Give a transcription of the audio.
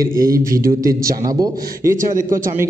এই ভিডিওতে জানাবো। এছাড়া দেখতে পাচ্ছ আমি।